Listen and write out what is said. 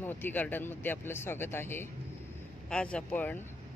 मोती गार्डनमध्ये आपलं स्वागत आहे. आज आपण